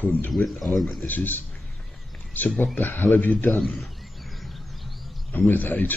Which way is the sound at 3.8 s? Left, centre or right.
Centre.